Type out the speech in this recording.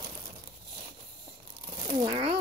Yeah.